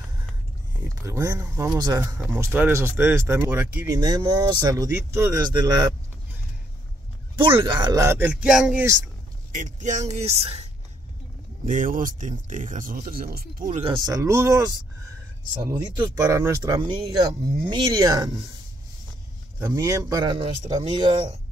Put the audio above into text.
Y pues bueno, vamos a mostrarles a ustedes también. Por aquí vinimos, saludito desde la Pulga, el tianguis de Austin, Texas. Nosotros decimos Pulga. Saludos, saluditos para nuestra amiga Miriam. También para nuestra amiga.